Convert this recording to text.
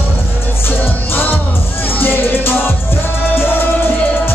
Yeah, fuck.